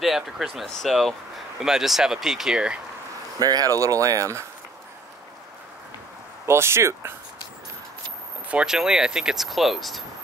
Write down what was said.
Day after Christmas, so we might just have a peek here. Mary Had a Little Lamb. Well, shoot. Unfortunately, I think it's closed.